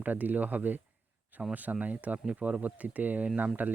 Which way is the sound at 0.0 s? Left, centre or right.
Right.